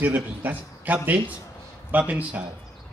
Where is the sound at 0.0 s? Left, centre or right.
Right.